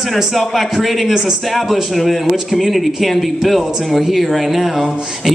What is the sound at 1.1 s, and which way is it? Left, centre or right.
Speech, centre.